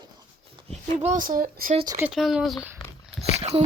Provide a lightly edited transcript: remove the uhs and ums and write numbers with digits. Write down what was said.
Bir baba sarı tüketmem lazım.